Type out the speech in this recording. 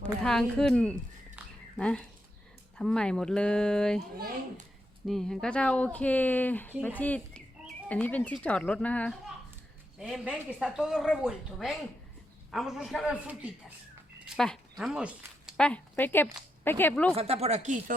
ตรงทางขึ้นนะทำใหม่หมดเลย นี่มันก็จะโอเคไปที่ อันนี้เป็นที่จอดรถนะคะ Ven, ven, que está todo revuelto, ven. Vamos a buscar las frutitas. ไป Vamos. ไป ไปเก็บ ไปเก็บลูก Falta por aquí todo.